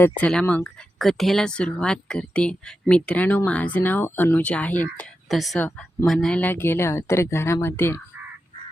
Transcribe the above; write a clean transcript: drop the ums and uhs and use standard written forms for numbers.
तर चला मग कथेला सुरुवात करते. मित्रांनो, माझं नाव अनुजा आहे. तसं म्हणायला गेलं तर घरामध्ये.